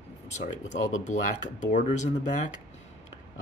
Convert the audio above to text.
Sorry, with all the black borders in the back.